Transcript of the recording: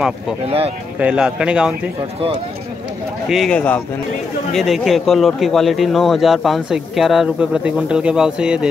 आपको? पहला कणी गाँव थी? ठीक है साहब। ये देखिए एक और लोट की क्वालिटी 9,511 रुपये प्रति क्विंटल के भाव से ये।